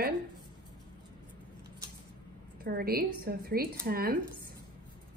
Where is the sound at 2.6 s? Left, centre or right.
Right.